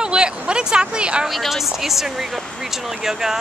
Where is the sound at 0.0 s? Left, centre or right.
Centre.